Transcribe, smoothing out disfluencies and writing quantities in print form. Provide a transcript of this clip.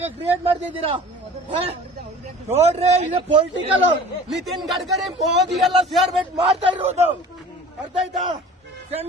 Create ಮಾಡ್ತಿದ್ದೀರಾ, ಹ? ನೋಡ್ರಿ, ಇದು ಪೊಲಿಟಿಕಲ್. ನಿತಿನ್ ಗಡ್ಕರಿ, ಮೋದಿ ಎಲ್ಲ ಸೇರ್ಬಿಟ್ಟು ಮಾಡ್ತಾ ಇರುವುದು, ಅರ್ಥ ಆಯ್ತಾ?